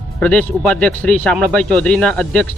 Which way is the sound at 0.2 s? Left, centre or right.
Centre.